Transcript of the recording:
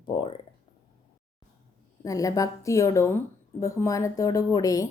അപ്പോൾ നല്ല ഭക്തിയോടും ബഹുമാനത്തോടു കൂടി.